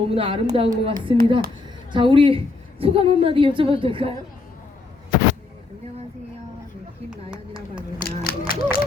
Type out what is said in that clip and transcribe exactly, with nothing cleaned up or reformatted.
너무나 아름다운 것 같습니다. 자, 우리 소감 한마디 여쭤봐도 될까요? 네, 안녕하세요. 네, 김나연이라고 합니다. 네.